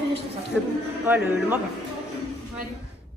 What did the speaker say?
Je trouve ça trop beau. Ouais, le mauve. Ouais.